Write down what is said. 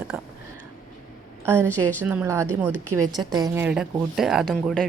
അതിനുശേഷം നമ്മൾ ആദ്യം ഒതുക്കി വെച്ച തേങ്ങയുടെ കൂട്ട് അതും കൂടെ.